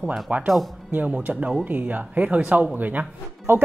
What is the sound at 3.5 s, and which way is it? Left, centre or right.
Speech, right.